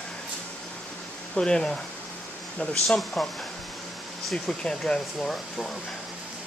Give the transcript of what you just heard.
Put in another sump pump. See if we can't dry the floor up for them.